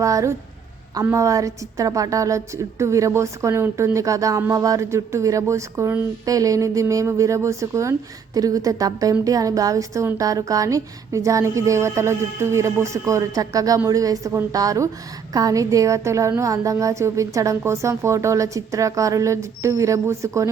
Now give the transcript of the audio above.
వారు అమ్మవారి చిత్రపటాల జుట్టు విరబోసుకొని ఉంటుంది కదా, అమ్మవారు జుట్టు విరబోసుకుంటే లేనిది మేము విరబోసుకొని తిరిగితే తప్పేమిటి అని భావిస్తూ ఉంటారు. కానీ నిజానికి దేవతల జుట్టు విరబోసుకోరు, చక్కగా ముడి వేసుకుంటారు. కానీ దేవతలను అందంగా చూపించడం కోసం ఫోటోల చిత్రకారులు జుట్టు విరబూసుకొని.